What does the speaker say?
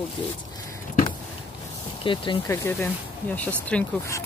Обалдеть. Кетринька, get in. Я сейчас Триньку в